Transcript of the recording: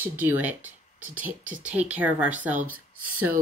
to do it, to take care of ourselves so